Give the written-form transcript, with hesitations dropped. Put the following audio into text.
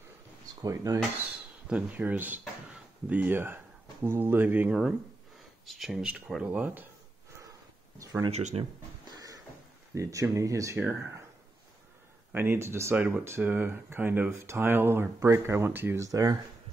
It's quite nice. Then here's the living room. It's changed quite a lot. This furniture's new. The chimney is here. I need to decide what kind of tile or brick I want to use there.